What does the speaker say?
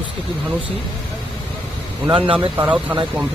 দুষ্কৃতী ভানুসি, ওনার নামে তারাও থানায় কমপ্লেন।